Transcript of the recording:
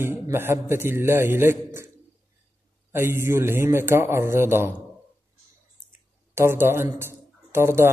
محبة الله لك أن يلهمك الرضا. ترضى أنت، ترضى.